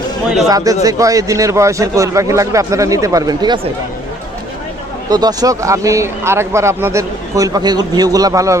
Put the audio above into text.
যাদের যে কয় দিনের বয়সের কোয়েল পাখি লাগবে আপনারা নিতে পারবেন, ঠিক আছে? তো দর্শক, আমি আরেকবার আপনাদের কোয়েল পাখির ভিউগুলো ভালোভাবে।